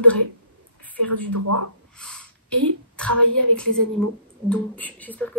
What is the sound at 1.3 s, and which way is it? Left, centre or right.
Speech, right.